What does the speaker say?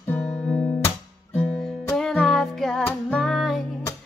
When I've got mine.